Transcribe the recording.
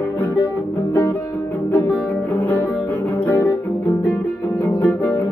(no speech)